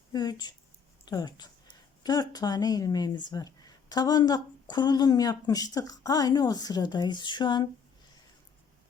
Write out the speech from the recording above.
3, 4. 4 tane ilmeğimiz var. Tabanda kurulum yapmıştık. Aynı o sıradayız. Şu an.